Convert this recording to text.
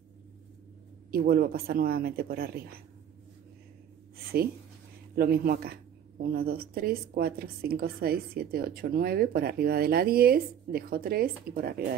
Y vuelvo a pasar nuevamente por arriba. ¿Sí? Lo mismo acá. 1, 2, 3, 4, 5, 6, 7, 8, 9. Por arriba de la 10, dejo 3 y por arriba de